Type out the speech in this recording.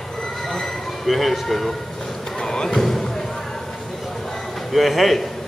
Your head schedule. What? Your head.